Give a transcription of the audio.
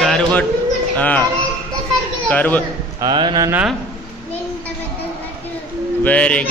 Curve నాన్న, very.